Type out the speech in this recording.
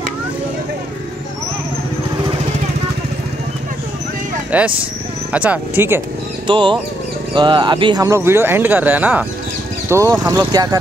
Yes, अच्छा ठीक है। तो अभी हम लोग वीडियो एंड कर रहे हैं ना, तो हम लोग क्या कर